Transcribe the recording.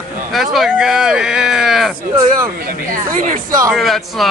That's fucking good, yeah. Yo, yo, clean yourself. Look at that smile.